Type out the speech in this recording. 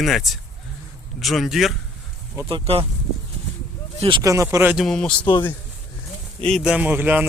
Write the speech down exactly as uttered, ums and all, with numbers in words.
Кінець. John Deere. Отака фішка на передньому мостові. І йдемо глянемо.